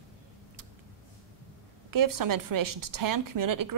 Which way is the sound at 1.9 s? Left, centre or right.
Right.